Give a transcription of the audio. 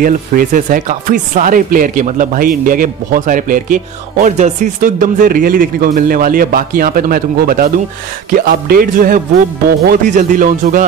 Real faces है काफी सारे प्लेयर के, मतलब भाई इंडिया के बहुत सारे प्लेयर के, और जर्सीज तो एकदम से रियली देखने को मिलने वाली है। बाकी यहाँ पे तो मैं तुमको बता दूं कि अपडेट जो है वो बहुत ही जल्दी लॉन्च होगा।